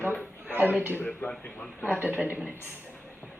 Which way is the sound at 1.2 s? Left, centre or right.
Left.